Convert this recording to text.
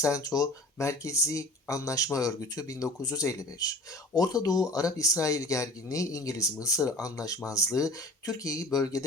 CENTO Merkezi Anlaşma Örgütü 1955. Orta Doğu Arap-İsrail gerginliği, İngiliz-Mısır anlaşmazlığı Türkiye'yi bölgede